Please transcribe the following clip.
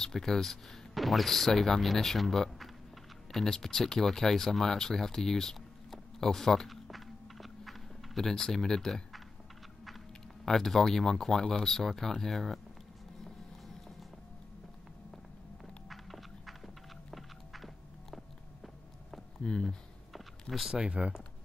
Because I wanted to save ammunition, but in this particular case I might actually have to use... Oh fuck. They didn't see me, did they? I have the volume on quite low, so I can't hear it. Let's save her.